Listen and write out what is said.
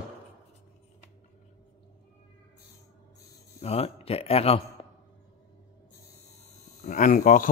Đó, chạy ác không? Ăn có.